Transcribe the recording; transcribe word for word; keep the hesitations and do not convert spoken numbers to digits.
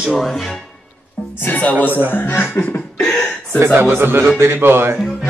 Joy. Since I was a since I was a little bitty boy.